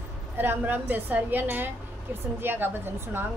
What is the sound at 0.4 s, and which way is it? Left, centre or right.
Mantra, right.